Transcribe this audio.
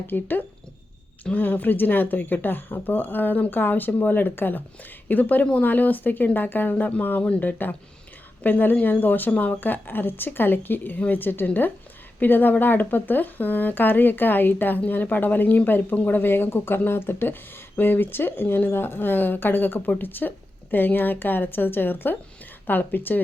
ആക്കിയിട്ട് ഫ്രിഡ്ജിനകത്ത് വയ്ക്കും കേട്ടോ. അപ്പോൾ നമുക്ക് ആവശ്യം പോലെ എടുക്കാമല്ലോ. ഇതിപ്പോൾ ഒരു 3-4 ദിവസത്തേക്ക് ഉണ്ടാക്കാനുള്ള മാവുണ്ട് കേട്ടോ. അപ്പോൾ എന്തായാലും ഞാൻ ദോശ മാവൊക്കെ അരച്ച് കലക്കി വെച്ചിട്ടുണ്ട്. പിന്നെ അതവിടെ അടുപ്പത്ത് കറിയൊക്കെ ആയിട്ടാണ്. ഞാൻ പടവലങ്ങിയും പരിപ്പും കൂടെ വേഗം കുക്കറിനകത്തിട്ട് വേവിച്ച് ഞാനിതാ കടുകൊക്കെ പൊട്ടിച്ച് തേങ്ങയൊക്കെ അരച്ചത് ചേർത്ത് തിളപ്പിച്ച്.